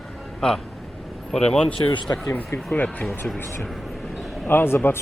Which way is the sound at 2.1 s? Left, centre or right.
Left.